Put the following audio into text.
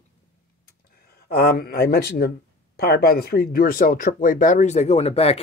I mentioned the powered by the three Duracell AAA batteries. They go in the back.